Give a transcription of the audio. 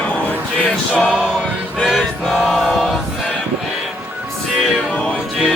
Утішайтесь на землі, всі.